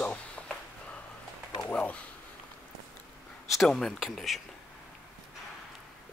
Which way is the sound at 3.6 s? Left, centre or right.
Centre.